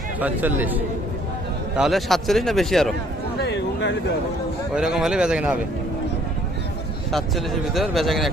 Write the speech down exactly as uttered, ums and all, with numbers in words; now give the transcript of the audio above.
সাতচল্লিশ। তাহলে সাতচল্লিশ না বেশি আরো? ওই রকম হলে বেচা কেনা হবে। সাতচল্লিশের ভিতর বেচা কেনা।